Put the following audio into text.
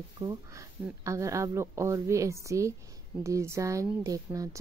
को अगर आप लोग और भी ऐसी डिज़ाइन देखना।